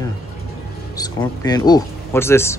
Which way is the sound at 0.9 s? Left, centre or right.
Centre.